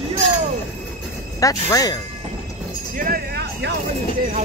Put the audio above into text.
Yo! That's rare. You know, y'all understand how.